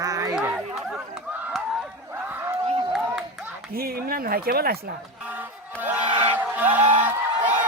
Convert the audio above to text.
কি ইমরান ভাই কেবল আসলাম।